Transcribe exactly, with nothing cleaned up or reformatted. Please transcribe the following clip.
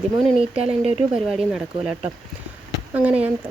മോൻ എണീറ്റാൽ എന്റെ ഒരു പരിപാടിയും നടക്കൂല കേട്ടോ. അങ്ങനെ ഞാൻ.